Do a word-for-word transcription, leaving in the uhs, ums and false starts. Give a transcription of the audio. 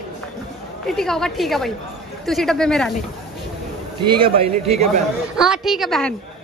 TT का होगा ठीक है भाई, तू उसी डब्बे में रह ले। ठीक है भाई, नहीं ठीक है बहन। हाँ ठीक है बहन।